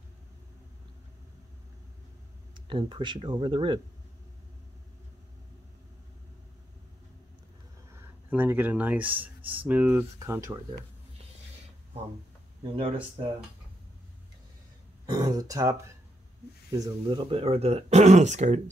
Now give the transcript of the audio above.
And push it over the rib. And then you get a nice smooth contour there. You'll notice the top is a little bit, or the skirt.